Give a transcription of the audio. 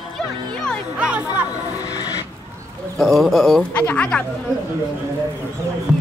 You don't even got Uh-oh, uh-oh. I got Bruno.